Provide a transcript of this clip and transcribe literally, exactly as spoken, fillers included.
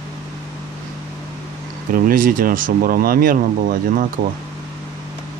Приблизительно, чтобы равномерно было, одинаково.